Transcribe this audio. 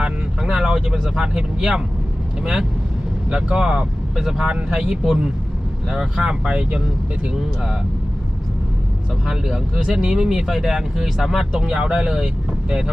านข้างหน้าเราจะเป็นสะพานไทยเบลเยียมใช่ไหม แล้วก็เป็นสะพานไทยญี่ปุ่น แล้วก็ข้ามไปจนไปถึง สะพานเหลือง คือเส้นนี้ไม่มีไฟแดงคือสามารถตรงยาวได้เลย แต่